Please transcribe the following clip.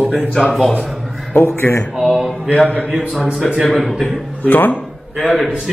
होते हैं चार बॉस। ओके। और गया का डीएम साहब इसका चेयरमैन होते हैं। तो कौन? गया का।